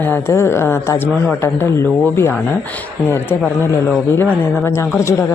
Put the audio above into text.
അത് താജ്മഹൽ ഹോട്ടലിന്റെ ലോബിയാണ്. നേരത്തെ പറഞ്ഞല്ലോ, ലോബിയിൽ വന്നിരുന്നപ്പോൾ ഞാൻ കുറച്ചുകൂടെ.